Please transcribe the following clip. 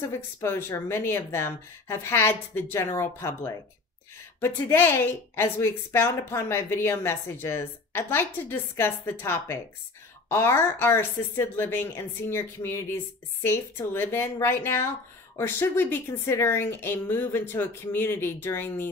Of exposure many of them have had to the general public. But today, as we expound upon my video messages, I'd like to discuss the topics. Are our assisted living and senior communities safe to live in right now? Or should we be considering a move into a community during these